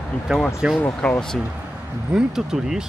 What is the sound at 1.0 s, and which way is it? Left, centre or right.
Speech, centre.